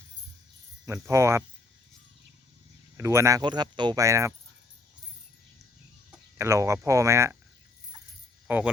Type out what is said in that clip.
เหมือนพ่อครับ ดูอนาคตครับโตไปนะครับ จะหล่อกับพ่อไหมฮะ พ่อก็